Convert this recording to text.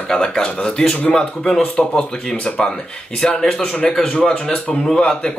Така да кажат. А за тие што го имаат купено, 100% ќе им се падне. И сега нешто што не кажуваат, што не спомнуваат е.